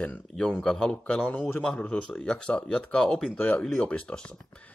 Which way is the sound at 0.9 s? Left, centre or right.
Left.